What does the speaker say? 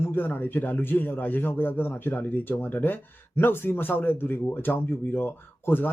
မှုပြဿနာတွေဖြစ်တာလူကြီးရောက်တာရေဖြောင်းကြောက်ပြဿနာဖြစ်တာလေးတွေကြုံရတတ်တယ်။နှုတ်စီးမဆောက်တဲ့သူတွေကိုအကြောင်းပြုပြီးတော့ခိုစကား။